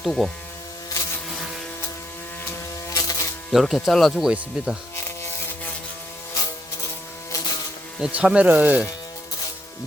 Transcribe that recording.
두고 이렇게 잘라주고 있습니다. 이 참외를.